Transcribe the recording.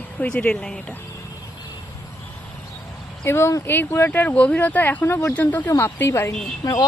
ওই যে rail line এটা। এবং এই কুয়াটার গভীরতা এখনো পর্যন্ত কেউ মাপতেই পারেনি, মানে।